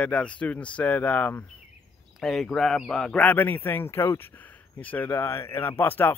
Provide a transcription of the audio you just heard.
The student said, hey, grab anything, coach. He said, and I bust out